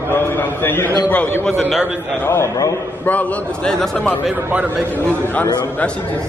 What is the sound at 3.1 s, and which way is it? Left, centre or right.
Speech, centre.